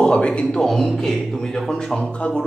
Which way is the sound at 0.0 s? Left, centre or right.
Centre.